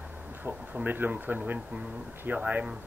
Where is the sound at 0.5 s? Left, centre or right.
Right.